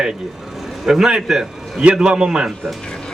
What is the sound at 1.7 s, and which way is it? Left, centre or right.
Speech, centre.